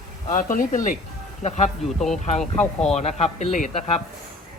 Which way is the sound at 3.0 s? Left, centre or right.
Left.